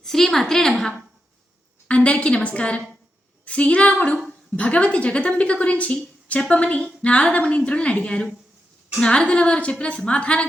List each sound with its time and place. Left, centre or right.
0.0 s a woman's voice: centre
1.9 s a woman's voice: centre